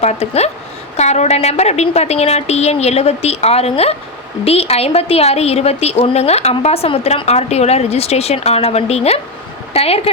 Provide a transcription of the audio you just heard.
பார்த்துக்குங்க. காரோட நம்பர் அப்படின்னு பார்த்தீங்கன்னா TN 76ங்க D 5621ங்க. அம்பாசமுத்திரம் ஆர்டிஓவில் ரிஜிஸ்ட்ரேஷன் ஆன வண்டிங்க. டயர்.